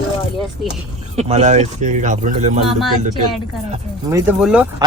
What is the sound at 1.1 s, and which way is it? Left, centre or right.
Speech, centre.